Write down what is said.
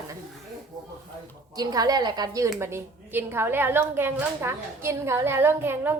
ກິນເຂົ້າແລ້ວແລ້ວກໍຢືນບັດນີ້ กินข้าวแล้วลงแข้งลงขา กินข้าวแล้วลงแข้งลง